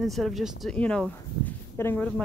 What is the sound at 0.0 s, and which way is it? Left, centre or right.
Speech, centre.